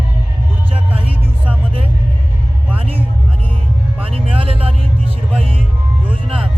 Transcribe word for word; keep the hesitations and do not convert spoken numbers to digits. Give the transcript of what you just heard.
पुढच्या काही दिवसामध्ये पाणी आणि पाणी मिळालेलं आणि ती शिरबाई योजना.